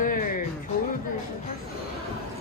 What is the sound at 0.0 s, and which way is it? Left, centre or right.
Music, left.